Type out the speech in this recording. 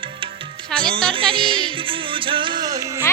শাকের তরকারি।